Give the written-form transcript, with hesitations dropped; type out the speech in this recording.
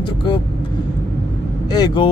Pentru că ego.